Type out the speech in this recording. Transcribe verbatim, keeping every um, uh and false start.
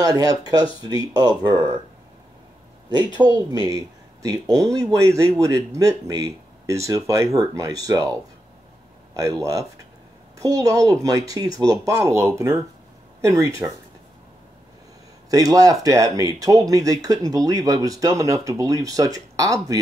Not have custody of her. They told me the only way they would admit me is if I hurt myself. I left, pulled all of my teeth with a bottle opener, and returned. They laughed at me, told me they couldn't believe I was dumb enough to believe such obvious